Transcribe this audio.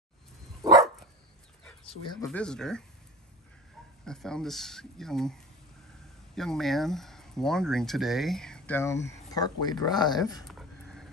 So we have a visitor. I found this young man wandering today down Parkway Drive.